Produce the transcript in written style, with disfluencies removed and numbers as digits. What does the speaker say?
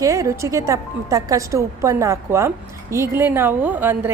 ರುಚಿಗೆ ತಕ್ಕಷ್ಟು ಉಪ್ಪನ್ನು ಹಾಕುವ. ಈಗಲೇ ನಾವು ಅಂದರೆ.